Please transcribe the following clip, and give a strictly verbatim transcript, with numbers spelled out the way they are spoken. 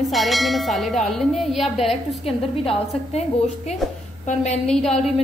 सारे अपने मसाले डाल लेने हैं। ये आप डायरेक्ट उसके अंदर भी डाल सकते हैं गोश्त के, पर मैं नहीं डाल रही। मैं।